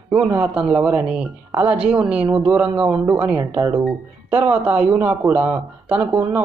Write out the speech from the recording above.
యూన్హా తన లవర్ అని, అలా జీవుని నువ్వు దూరంగా ఉండు అని అంటాడు. తర్వాత యూన్హా కూడా తనకు ఉన్న